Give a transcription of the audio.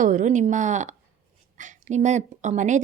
ಅವರು ನಿಮ್ಮ ನಿಮ್ಮ ಮನೆ.